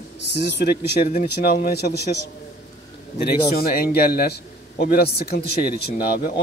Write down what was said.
Sizi sürekli şeridin içine almaya çalışır. Direksiyonu engeller. O biraz sıkıntı şehir içinde abi.